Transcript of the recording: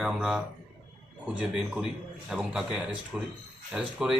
আমরা খুঁজে বের করি এবং তাকে অ্যারেস্ট করি। অ্যারেস্ট করে।